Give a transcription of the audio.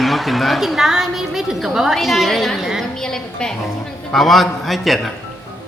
ก็กินได้ ก็กินได้ไม่ถึงกับว่า ไม่ได้ อีอะไรอย่างเงี้ย มันมีอะไรแปลกๆที่มันขึ้น แปลว่าให้7อ่ะ